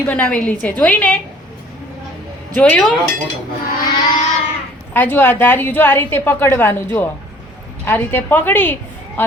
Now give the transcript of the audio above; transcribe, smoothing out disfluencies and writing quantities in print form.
બનાવેલી છે, જોઈને જોયું? આ જો, આ ધાર્યું, જો આ રીતે પકડવાનું, જો આ રીતે પકડી.